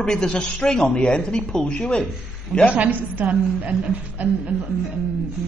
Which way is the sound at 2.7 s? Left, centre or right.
Right.